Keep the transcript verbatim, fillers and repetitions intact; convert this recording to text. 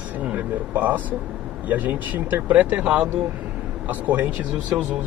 Sim. Primeiro passo. E a gente interpreta errado as correntes e os seus usos.